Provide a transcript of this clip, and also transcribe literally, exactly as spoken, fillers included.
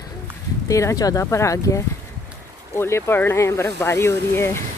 तेरह चौदह पर आ गया है, ओले पड़ रहे हैं, बर्फ़बारी हो रही है।